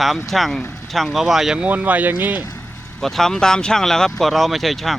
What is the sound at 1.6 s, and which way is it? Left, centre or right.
Speech, right.